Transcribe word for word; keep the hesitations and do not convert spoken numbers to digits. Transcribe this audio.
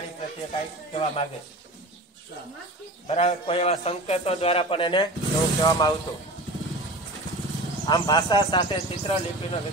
પ્રત્યે કાંઈક કહેવા માંગે છે, બરાબર? કોઈ એવા સંકેતો દ્વારા પણ એને એવું કહેવામાં આવતું. આમ ભાષા સાથે ચિત્રલિપિનો.